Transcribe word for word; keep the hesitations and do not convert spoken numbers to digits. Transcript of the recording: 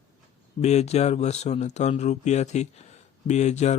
બે હજાર બસો ને ત્રણ રૂપિયાથી બે હજાર.